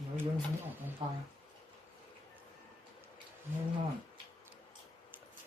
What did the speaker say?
เดี๋ยวเรื่องนี้ออกกำลังกาย ง่ายๆ